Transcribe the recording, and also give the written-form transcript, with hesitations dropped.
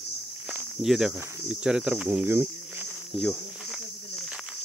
ये देखा, ये चारों तरफ घूम गयो मैं यो।